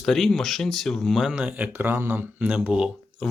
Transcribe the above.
В старій машинці в мене екрана не було.